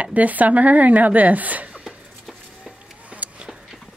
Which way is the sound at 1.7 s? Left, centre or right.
Centre.